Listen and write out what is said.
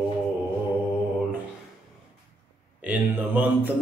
In the month of